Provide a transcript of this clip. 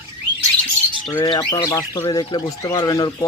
তবে আপনারা বাস্তবে দেখলে বুঝতে পারবেন ওর।